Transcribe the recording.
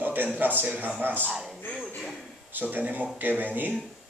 No tendrá sed jamás. Aleluya. Eso tenemos que venir.